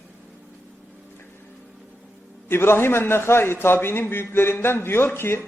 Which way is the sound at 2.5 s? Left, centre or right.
Left.